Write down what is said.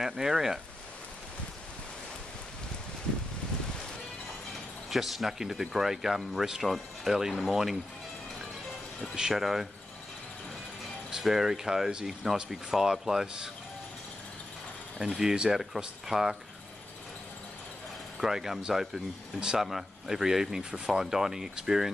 Mountain area. Just snuck into the Greygum restaurant early in the morning at the Chateau. It's very cosy, nice big fireplace and views out across the park. Grey Gum's open in summer every evening for a fine dining experience.